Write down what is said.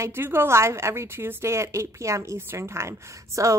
I do go live every Tuesday at 8 p.m. Eastern Time. So